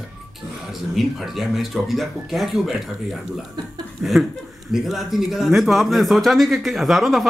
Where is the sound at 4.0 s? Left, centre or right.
Centre.